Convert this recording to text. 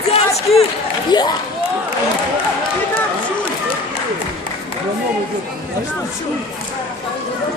Очки!